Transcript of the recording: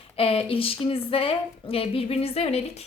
İlişkinizde birbirinize yönelik.